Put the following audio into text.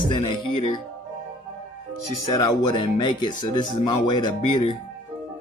Than a heater. She said I wouldn't make it, so this is my way to beat her.